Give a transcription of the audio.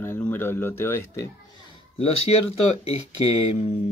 El número del lote oeste. Lo cierto es que